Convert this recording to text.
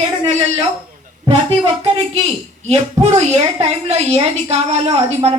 7 నెలల్లో ప్రతి ఒక్కరికి ఎప్పుడు ఏ టైంలో ఏది కావాలో అది మనం.